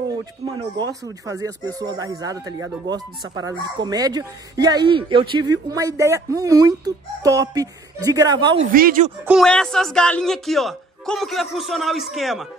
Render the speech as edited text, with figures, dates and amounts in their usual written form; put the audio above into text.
Tipo, mano, eu gosto de fazer as pessoas dar risada, tá ligado? Eu gosto dessa parada de comédia. E aí, eu tive uma ideia muito top de gravar um vídeo com essas galinhas aqui, ó. Como que vai funcionar o esquema?